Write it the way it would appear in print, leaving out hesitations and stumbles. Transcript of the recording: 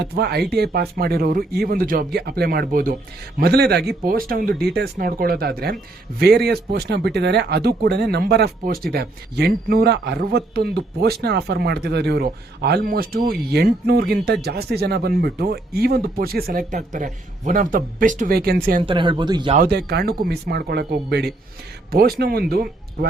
ಅಥವಾ ITI pass ಮಾಡಿರೋರು ಈ ಒಂದು ಜಾಬ್ಗೆ ಅಪ್ಲೈ ಮಾಡ್ಬೋದು. ಮೊದಲನೇದಾಗಿ ಪೋಸ್ಟ್ ಒಂದು ಡೀಟೇಲ್ಸ್ ನೋಡ್ಕೊಳ್ಳೋದಾದ್ರೆ, ವೇರಿಯಸ್ ಪೋಸ್ಟ್ ನ ಬಿಟ್ಟಿದ್ದಾರೆ. ಅದು ಕೂಡ number of post ಇದೆ. 861 ಪೋಸ್ಟ್ ನ ಆಫರ್ ಮಾಡ್ತಿದ್ದಾರೆ ಇವರು. ಆಲ್ಮೋಸ್ಟ್ 800ಗಿಂತ ಜಾಸ್ತಿ ಜನ ಬಂದ್ಬಿಟ್ಟು ಈ ಒಂದು ಪೋಸ್ಟ್ಗೆ ಸೆಲೆಕ್ಟ್ ಆಗ್ತಾರೆ. One of the best vacancy ಅಂತಾನೆ ಹೇಳ್ಬೋದು. ಯಾವುದೇ ಕಾರಣಕ್ಕೂ ಮಿಸ್ ಮಾಡ್ಕೊಳಕ್ ಹೋಗಬೇಡಿ. ಪೋಸ್ಟ್ನ ಒಂದು.